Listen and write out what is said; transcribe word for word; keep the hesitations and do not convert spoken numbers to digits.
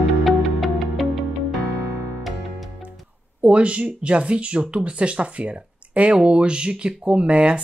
Hoje, dia vinte de outubro, sexta-feira. É hoje que começa